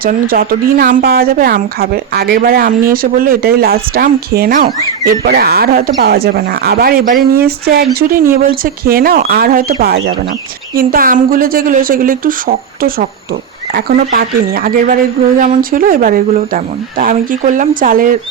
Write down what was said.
জন্য যতদিন আম পাওয়া যাবে আম খাবে। আগের বারে আম নিয়ে এসে বললো এটাই লাস্ট আম, খেয়ে নাও, এরপরে আর হয়তো পাওয়া যাবে না। আবার এবারে নিয়ে এসছে এক ঝুড়ি, নিয়ে বলছে খেয়ে নাও, আর হয়তো পাওয়া যাবে না। কিন্তু আমগুলো যেগুলো সেগুলো একটু শক্ত শক্ত, এখনও পাকেনি। আগের বারেরগুলো যেমন ছিল এবারেরগুলো তেমন। তা আমি কি করলাম, চালের